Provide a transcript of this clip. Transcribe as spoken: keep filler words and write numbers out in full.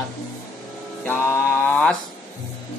Jos.